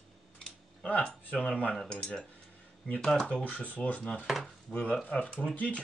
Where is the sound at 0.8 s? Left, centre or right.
Left.